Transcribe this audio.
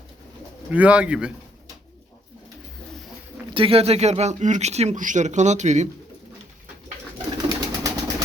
Rüya gibi. Teker teker ben ürküteyim kuşları, kanat vereyim.